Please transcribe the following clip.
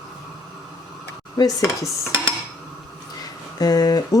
Ve 8.